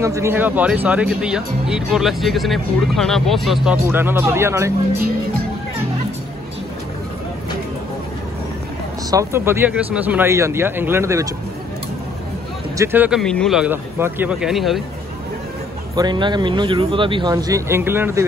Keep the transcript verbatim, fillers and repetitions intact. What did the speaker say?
چ نہیں ہیگا، باہرے سارے کتے ہی آ۔ ایٹ فار لیس، جے کسے نے فوڈ کھانا، بہت سستا فوڈ آ ایہناں دا، ودھیا۔ نالے سب توں ودھیا کرسمس منائی جاندی آ انگلینڈ دے وچ، جتھے تک مینوں لگدا، باقی آپاں کہہ نہیں سکدے، پر اینا کہ مینوں ضرور پتہ وی ہاں جی انگلینڈ دے۔